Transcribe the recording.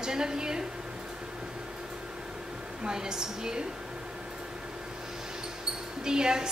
Of u minus u dx.